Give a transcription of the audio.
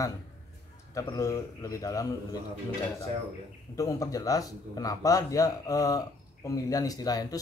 Kita perlu lebih dalam, lebih mencari tahu ya, untuk memperjelas kenapa dia pemilihan istilah itu.